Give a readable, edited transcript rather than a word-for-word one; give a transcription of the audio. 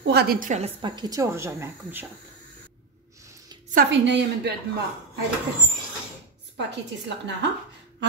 وغادي نطفي على سباكيتي ونرجع معكم ان شاء الله. صافي هنايا من بعد ما هذيك سباكيتي سلقناها.